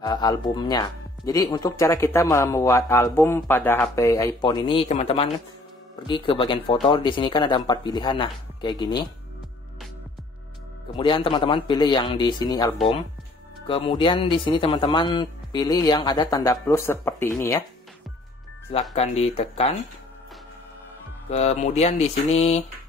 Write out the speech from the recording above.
albumnya. Jadi untuk cara kita membuat album pada HP iPhone ini, teman-teman pergi ke bagian foto. Di sini kan ada 4 pilihan, nah kayak gini. Kemudian teman-teman pilih yang di sini album. Kemudian di sini teman-teman pilih yang ada tanda plus seperti ini ya. Silahkan ditekan. Kemudian di sini